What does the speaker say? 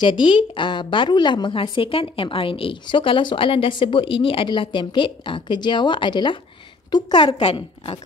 Jadi, barulah menghasilkan mRNA. So, kalau soalan dah sebut ini adalah template, kerja awak adalah tukarkan.